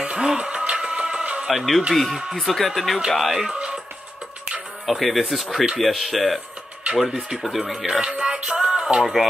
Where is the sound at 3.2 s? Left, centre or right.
Centre.